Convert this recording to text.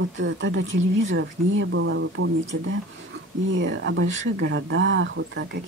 Вот тогда телевизоров не было, вы помните, да? И о больших городах, вот о